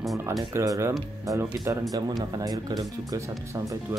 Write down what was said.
Menggunakan air garam, lalu kita rendam menggunakan air garam juga 1-2